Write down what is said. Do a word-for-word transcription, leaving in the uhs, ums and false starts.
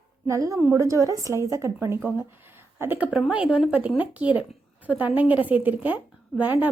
நல்லா முடிஞ்ச வரை ஸ்லைஸாக கட் பண்ணிக்கோங்க. அதுக்கப்புறமா இது வந்து பார்த்திங்கன்னா கீரை. ஸோ தண்டங்கீரை சேர்த்திருக்கேன். வேண்டாம்.